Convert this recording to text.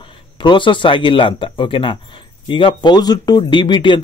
Process ಆಗಿಲ್ಲ ಅಂತ, ಓಕೆನಾ? ಈಗ ಪೌಸ್ ಟು DBT ಅಂತ.